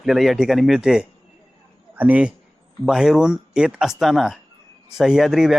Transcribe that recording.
आपल्याला या ठिकाणी मिळते. आणि बाहेरून येत असताना सह्याद्री.